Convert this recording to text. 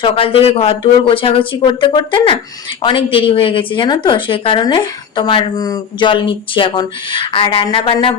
সকাল থেকে ঘর দুয়ার গোছাগুছি করতে করতে না অনেক দেরি হয়ে গেছে জানো তো, সেই কারণে তোমার জল নিচ্ছি এখন। আর রান্না বান্না।